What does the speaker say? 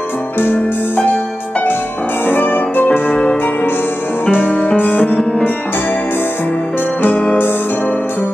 (no speech)